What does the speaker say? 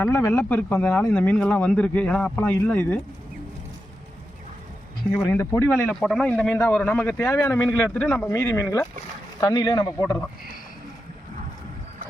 நல்ல வெள்ளப்பெருக்கு வந்ததுனால இந்த மீன்கள்லாம் வந்திருக்கு. ஏன்னா அப்போல்லாம் இல்லை இது. இங்கே பாருங்க, இந்த பொடி வலையில் போட்டோம்னா இந்த மீன் தான் வரும். நமக்கு தேவையான மீன்களை எடுத்துகிட்டு நம்ம மீதி மீன்களை தண்ணியிலே நம்ம போட்டுடலாம்.